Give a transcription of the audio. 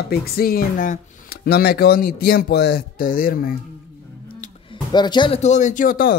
Piscina. No me quedó ni tiempo de despedirme. Pero chele, estuvo bien chido todo.